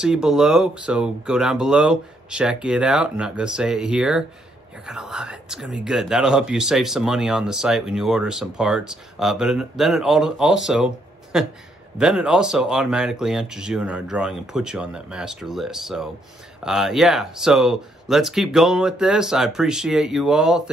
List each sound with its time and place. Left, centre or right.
0.0 s speech: centre